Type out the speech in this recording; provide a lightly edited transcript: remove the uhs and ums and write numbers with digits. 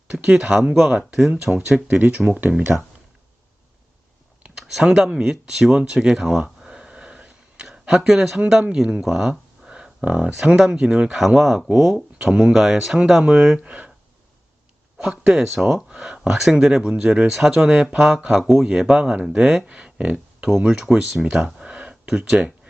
특히 다음과 같은 정책들이 주목됩니다. 상담 및 지원 체계 강화. 학교 내 상담 기능을 강화하고 전문가의 상담을 확대해서 학생들의 문제를 사전에 파악하고 예방하는 데 도움을 주고 있습니다. 둘째,